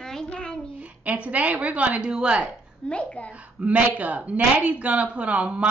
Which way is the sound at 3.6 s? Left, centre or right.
Right.